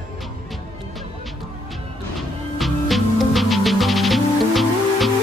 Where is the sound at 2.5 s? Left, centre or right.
Centre.